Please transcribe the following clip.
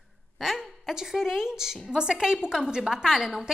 Né? É diferente. Você quer ir pro campo de batalha? Não tem.